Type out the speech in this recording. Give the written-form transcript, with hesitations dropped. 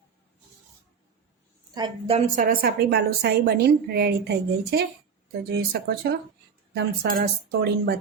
એકદમ સરસ આપણી બાલુશાહી બનીને રેડી થઈ ગઈ છે. તો જોઈ શકો છો, એકદમ સરસ તોડીને.